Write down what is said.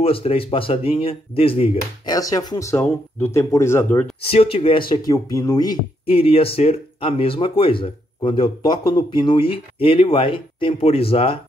Duas, três passadinhas, desliga. Essa é a função do temporizador. Se eu tivesse aqui o pino I, iria ser a mesma coisa. Quando eu toco no pino I, ele vai temporizar.